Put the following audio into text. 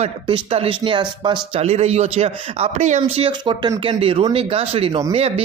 45ની આસપાસ ચાલી રહ્યો છે. આપણી MCX cotton candy રૂની ગાંસડીનો મે.